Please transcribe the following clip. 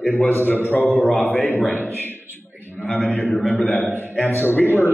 It was the Prohorov A branch. I don't know how many of you remember that. And so we were